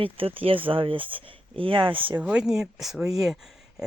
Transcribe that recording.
Тут є зав'язь. І я сьогодні свої.